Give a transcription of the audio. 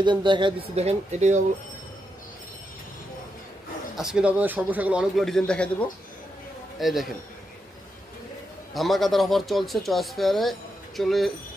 Design দেখাই দিচ্ছি, দেখেন এটাই। আজকে কিন্তু আপনাদের সর্বসকল অনেকগুলো ডিজাইন দেখাই দেবো। এই দেখেন, ধামাকাদার অফার চলছে চয়েস ফেয়ারে, চলে।